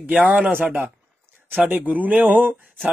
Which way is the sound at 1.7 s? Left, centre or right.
Right.